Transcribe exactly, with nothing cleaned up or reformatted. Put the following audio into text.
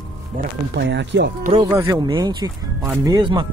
Bora acompanhar aqui, ó. Provavelmente a mesma.